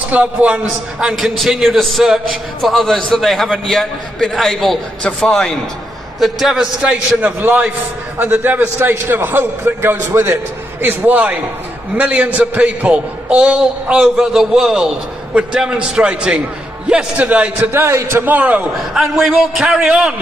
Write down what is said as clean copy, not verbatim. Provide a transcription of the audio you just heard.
Loved ones and continue to search for others that they haven't yet been able to find. The devastation of life and the devastation of hope that goes with it is why millions of people all over the world were demonstrating yesterday, today, tomorrow, and we will carry on.